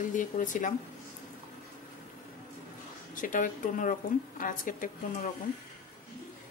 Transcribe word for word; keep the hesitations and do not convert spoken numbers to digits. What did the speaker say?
দিয়ে করেছিলাম, সেটাও একটু অন্যরকম, আর আজকেরটা একটু অন্যরকম।